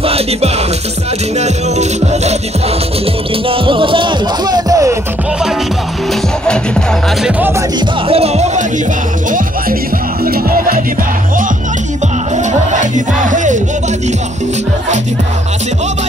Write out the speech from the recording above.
Over the bar. Ufisadi nayo. Over the bar. Uko tayari? Twende. Over the bar. Over the bar. I say over the bar. Sema over the bar. Over the bar. Over the bar. Over the bar. Over the bar. Hey. Over the bar. Over the bar. I say over.